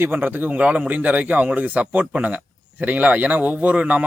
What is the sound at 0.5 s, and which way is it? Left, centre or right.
Speech, right.